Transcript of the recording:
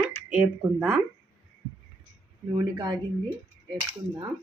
వేపుకుందాం. నూనె కాగింది, వేపుకుందాం.